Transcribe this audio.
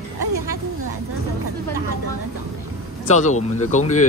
而且它这个缆车是很大的那种。照着我们的攻略。